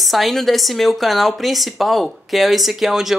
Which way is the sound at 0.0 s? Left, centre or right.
Centre.